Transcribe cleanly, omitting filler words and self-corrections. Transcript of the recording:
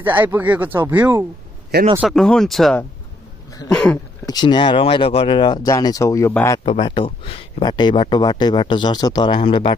आइपुगेको छ, भ्यू हेर्न सक्नुहुन्छ। एकछिन यहाँ रमाइलो गरेर जानेछौँ। यो बाटो बाटो बाटै बाटो बाटै बाटो झर्छ, तर हामीले बाटो।